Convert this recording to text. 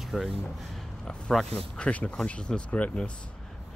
A fraction of Krishna consciousness greatness.